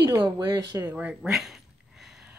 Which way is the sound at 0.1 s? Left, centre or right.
Right.